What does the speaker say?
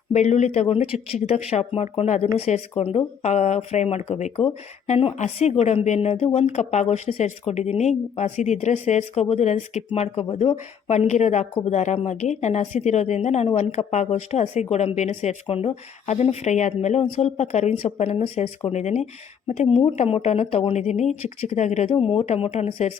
ಬೆಳ್ಳುಳ್ಳಿ ತೊಗೊಂಡು ಚಿಕ್ಕ ಚಿಕ್ಕದಾಗಿ ಚಾಪ್ ಮಾಡಿಕೊಂಡು ಅದನ್ನು ಸೇರಿಸ್ಕೊಂಡು ಫ್ರೈ ಮಾಡ್ಕೋಬೇಕು. ನಾನು ಹಸಿ ಗೋಡಂಬಿ ಅನ್ನೋದು 1 ಕಪ್ ಆಗೋಷ್ಟು ಸೇರಿಸ್ಕೊಂಡಿದ್ದೀನಿ. ಹಸಿದಿದ್ದರೆ ಸೇರಿಸ್ಕೋಬೋದು, ಇಲ್ಲಾಂದರೆ ಸ್ಕಿಪ್ ಮಾಡ್ಕೋಬೋದು. ಒಣಗಿರೋದು ಹಾಕ್ಕೋಬೋದು ಆರಾಮಾಗಿ. ನಾನು ಹಸಿದಿರೋದ್ರಿಂದ ನಾನು 1 ಕಪ್ ಆಗೋಷ್ಟು ಹಸಿ ಗೋಡಂಬಿಯನ್ನು ಸೇರಿಸ್ಕೊಂಡು ಅದನ್ನು ಫ್ರೈ ಆದಮೇಲೆ ಒಂದು ಸ್ವಲ್ಪ ಕರಿಬೇವಿನ ಸೊಪ್ಪನ್ನು ಸೇರಿಸ್ಕೊಂಡಿದ್ದೀನಿ. ಮತ್ತು 3 ಟೊಮೊಟೊನ ತೊಗೊಂಡಿದ್ದೀನಿ, ಚಿಕ್ಕ ಚಿಕ್ಕದಾಗಿರೋದು 3 ಟೊಮೊಟೊನ.